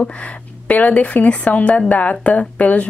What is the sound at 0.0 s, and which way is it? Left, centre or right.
A woman's voice, left.